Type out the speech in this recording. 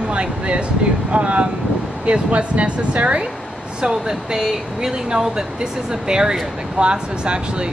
Like this is what's necessary so that they really know that this is a barrier, that glass is actually